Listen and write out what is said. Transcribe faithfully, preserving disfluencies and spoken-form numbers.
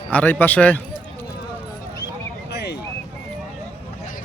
আর এই পাশে।